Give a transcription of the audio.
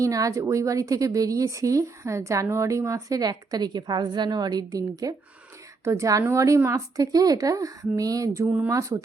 আজ ওই বাড়ি থেকে বেরিয়েছি জানুয়ারি মাসের 1 তারিখে, 1 জানুয়ারির দিনকে। তো জানুয়ারি মাস থেকে এটা মে জুন মাস হতে।